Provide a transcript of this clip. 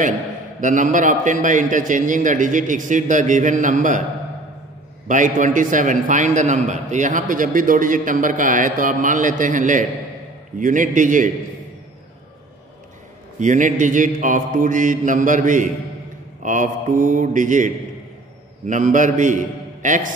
The number obtained by interchanging the digit exceed the given number by 27, find the number. तो यहाँ पे जब भी दो डिजिट नंबर का आए तो आप मान लेते हैं let unit digit of two digit number be, of two digit number be x।